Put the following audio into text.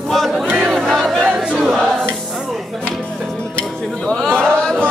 What will happen to us?